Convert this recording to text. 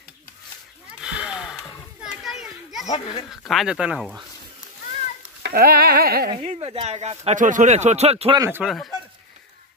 कहाँ जाता ना हुआ? नहीं बजाएगा। छोड़ छोड़ छोड़ छोड़, छोड़ा ना, छोड़ा।